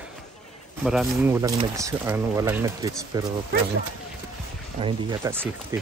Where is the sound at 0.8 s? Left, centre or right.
Centre.